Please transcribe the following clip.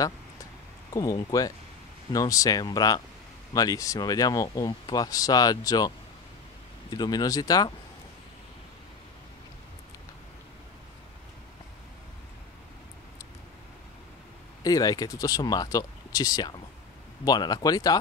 Comunque non sembra malissimo. Vediamo un passaggio di luminosità. E direi che tutto sommato ci siamo. Buona la qualità.